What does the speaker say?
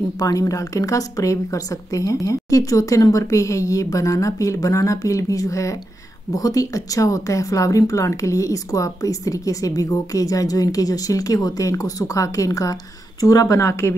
पानी में डाल के इनका स्प्रे भी कर सकते हैं। कि चौथे नंबर पे है ये बनाना पील। बनाना पील भी जो है बहुत ही अच्छा होता है फ्लावरिंग प्लांट के लिए। इसको आप इस तरीके से भिगो के या जो इनके जो छिलके होते हैं इनको सुखा के इनका चूरा बना के भी।